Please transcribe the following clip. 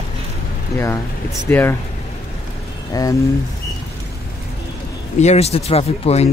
Yeah, it's there. And here is the traffic point.